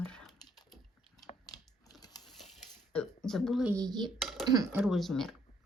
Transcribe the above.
Забула її розмір.